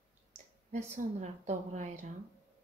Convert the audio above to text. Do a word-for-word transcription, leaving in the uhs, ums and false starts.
Və sonra doğrayıram.